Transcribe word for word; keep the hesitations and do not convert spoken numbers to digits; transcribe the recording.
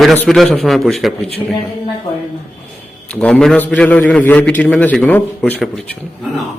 Hospital সবসময় পরিষ্কার পরিচ্ছন্ন। ঘৃণা টিনা করে না। গভর্নমেন্ট হসপিটালেও যেখানে ভিআইপি ট্রিটমেন্ট হয়, সেগুলো পরিষ্কার পরিচ্ছন্ন। না না।